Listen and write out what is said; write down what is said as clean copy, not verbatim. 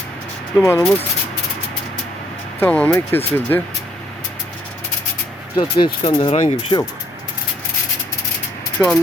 Dumanımız tamamen kesildi. Caddeye çıkan da herhangi bir şey yok. Şu anda.